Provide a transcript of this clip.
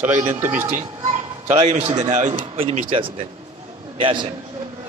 সবাইকে দেন তো মিষ্টি, সবাইকে মিষ্টি দেন। হ্যাঁ, ওই যে মিষ্টি আছে, দেন, নিয়ে আসেন।